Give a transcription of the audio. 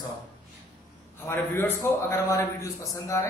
हमारे व्यूअर्स को अगर हमारे वीडियोस पसंद आ रहे हैं।